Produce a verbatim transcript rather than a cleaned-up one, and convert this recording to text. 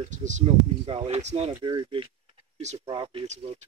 To the Similkameen Valley. It's not a very big piece of property. It's about